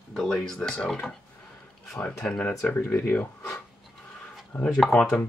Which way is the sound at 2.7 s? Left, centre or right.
Left.